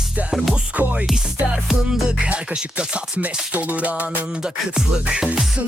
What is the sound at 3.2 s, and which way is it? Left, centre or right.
Music, right.